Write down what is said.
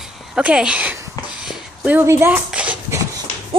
Okay, we will be back.